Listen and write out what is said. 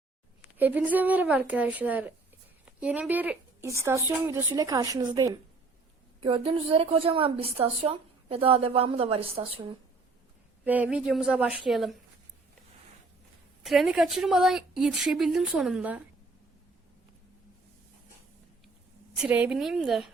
Hepinize merhaba arkadaşlar. Yeni bir istasyon videosuyla karşınızdayım. Gördüğünüz üzere kocaman bir istasyon ve daha devamı da var istasyonun. Ve videomuza başlayalım. Treni kaçırmadan yetişebildim sonunda. Trene bineyim de.